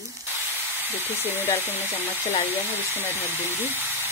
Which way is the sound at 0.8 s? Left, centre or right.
Right.